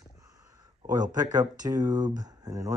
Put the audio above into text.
Oil pickup tube and an oil.